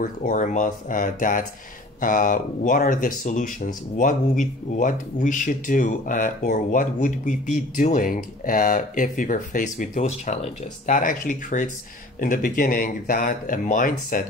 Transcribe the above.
Or a month that what are the solutions, what we should do, or what would we be doing if we were faced with those challenges. That actually creates in the beginning that a mindset.